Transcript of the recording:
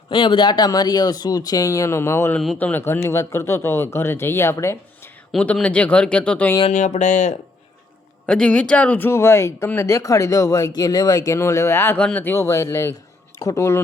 અહીંયા બધા આટા મારી હવે શું છે અહીંયાનો માહોલ. અને હું તમને ઘરની વાત કરતો હતો, હવે ઘરે જઈએ આપણે. હું તમને જે ઘર કહેતો હતો અહીંયાની આપણે હજી વિચારું છું ભાઈ, તમને દેખાડી દઉં ભાઈ કે લેવાય કે ન લેવાય. આ ઘર નથી હો ભાઈ, એટલે ખોટું ઓલું.